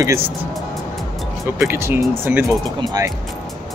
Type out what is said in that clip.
Guest. Въпреки че не съм идвал тук, май.